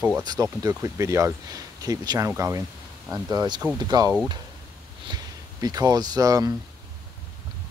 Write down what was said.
Thought I'd stop and do a quick video, keep the channel going. And it's called the Gold because